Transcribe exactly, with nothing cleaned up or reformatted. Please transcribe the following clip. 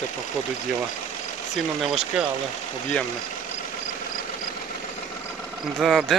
По ходу діла. Сіно не важке, але об'ємне. Да, де